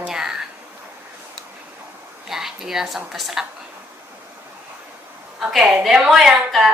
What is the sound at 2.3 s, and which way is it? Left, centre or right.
A woman's voice, centre.